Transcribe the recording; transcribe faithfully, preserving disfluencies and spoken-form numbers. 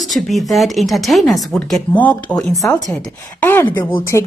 To be that entertainers would get mocked or insulted, and they will take.